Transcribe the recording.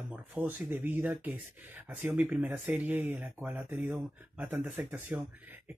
Metamorfosis de Vida, que ha sido mi primera serie y en la cual ha tenido bastante aceptación.